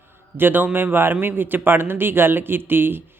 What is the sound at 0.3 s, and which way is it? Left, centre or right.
Speech, right.